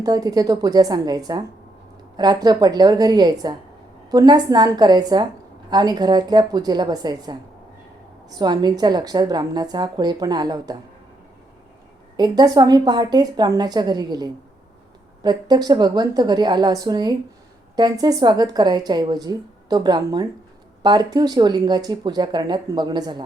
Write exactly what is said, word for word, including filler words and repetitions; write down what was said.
तिथे तो पूजा सांगायचा. रात्र पडल्यावर घरी यायचा. पुन्हा स्नान करायचा आणि घरातल्या पूजेला बसायचा. स्वामींच्या लक्षात ब्राह्मणाचा हा खुळेपणा आला होता. एकदा स्वामी पहाटेच ब्राह्मणाच्या घरी गेले. प्रत्यक्ष भगवंत घरी आला असूनही त्यांचे स्वागत करायच्याऐवजी तो ब्राह्मण पार्थिव शिवलिंगाची पूजा करण्यात मग्न झाला.